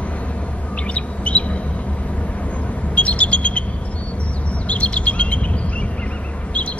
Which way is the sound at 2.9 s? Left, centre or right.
Left.